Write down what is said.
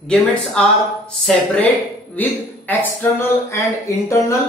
Gametes are separate with external and internal.